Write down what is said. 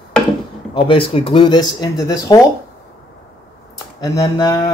I'll basically glue this into this hole, and then